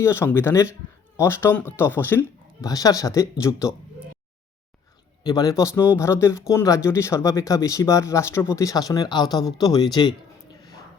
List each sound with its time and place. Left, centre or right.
0.0 s speech: centre
5.2 s speech: centre